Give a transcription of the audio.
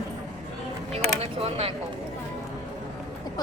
이거 오늘 교환 날 거고.